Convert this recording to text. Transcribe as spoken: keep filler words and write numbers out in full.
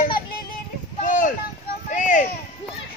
Maglilinis pa ako ng kamay. In.